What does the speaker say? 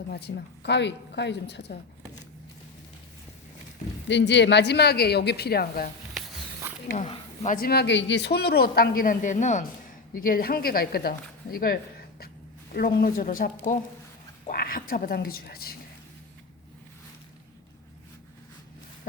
마지막 가위 좀 찾아. 근데 이제 마지막에 여기 필요한 거야. 마지막에 이게 손으로 당기는 데는 이게 한계가 있거든. 이걸 딱 롱 노즈로 잡고 꽉 잡아당겨줘야지.